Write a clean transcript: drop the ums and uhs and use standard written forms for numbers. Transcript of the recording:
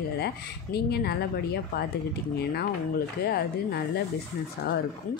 நீங்கள் நல்லபடியாக பார்த்துக்கிட்டிங்கன்னா உங்களுக்கு அது நல்ல பிஸ்னஸாக இருக்கும்.